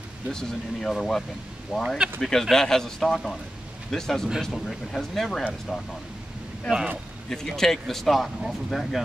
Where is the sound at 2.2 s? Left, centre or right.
Centre.